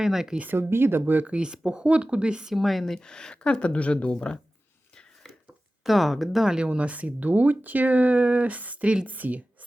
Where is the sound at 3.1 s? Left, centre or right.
Centre.